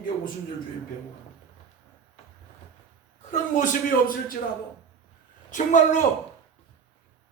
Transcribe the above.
게 오순절 주일 배우고 갑니다. 그런 모습이 없을지라도 정말로.